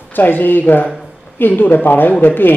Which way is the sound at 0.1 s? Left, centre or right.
Left.